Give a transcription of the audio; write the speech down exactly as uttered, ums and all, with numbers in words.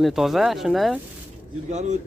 Toza, shunday. Yurgani.